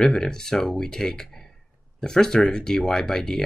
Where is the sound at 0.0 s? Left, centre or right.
Centre.